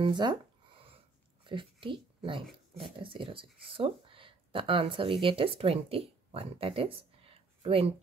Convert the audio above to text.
Are 59, that is 0 0. So the answer we get is 21, that is 20.